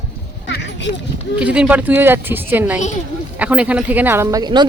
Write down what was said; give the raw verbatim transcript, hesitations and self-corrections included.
কিছুদিন পরে তুইও যাচ্ছিস চেন্নাই, এখন এখানে থেকে না আরামবাগে। নদী।